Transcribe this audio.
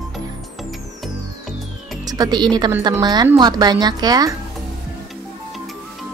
Seperti ini teman-teman, muat banyak ya.